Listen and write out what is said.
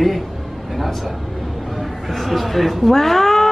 And that's it. Wow.